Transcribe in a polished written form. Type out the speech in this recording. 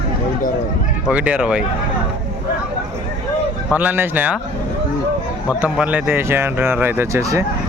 1.60. పనులు అన్నీ వేసినాయా? మొత్తం పనులు అయితే వేసాయంటున్నారు రైతు వచ్చేసి.